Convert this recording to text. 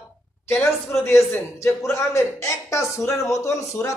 Challenge করে দিয়েছেন যে কোরআনের একটা সূরার মতন সূরা।